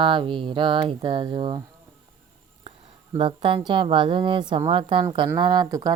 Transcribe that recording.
विरहित जो. भक्तांच्या बाजूने समर्थन करणारा तुकाराम.